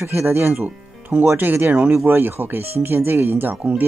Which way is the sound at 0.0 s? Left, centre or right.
Right.